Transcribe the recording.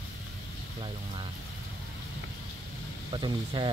ไล่ลงมา ก็จะมีแค่